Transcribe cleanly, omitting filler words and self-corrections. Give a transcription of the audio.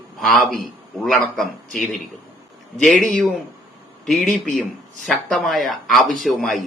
ഭാവി ഉള്ളടക്കം ചെയ്തിരിക്കുന്നു. JDUവും TDPയും ശക്തമായ ആവശ്യവുമായി.